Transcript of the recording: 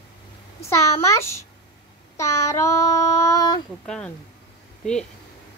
Samash taro. Bukan. Bi.